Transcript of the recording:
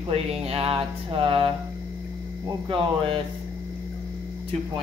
Plating at, we'll go with 2.